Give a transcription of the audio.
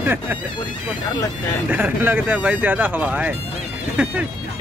ऊपर इसको डर लगता है। डर लगता है भाई, ज्यादा हवा है।